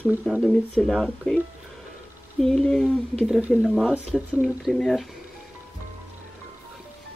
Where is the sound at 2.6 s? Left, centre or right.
Centre.